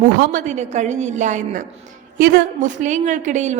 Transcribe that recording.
മുഹമ്മദിന് കഴിഞ്ഞില്ല എന്ന്. ഇത് മുസ്ലിങ്ങൾക്കിടയിൽ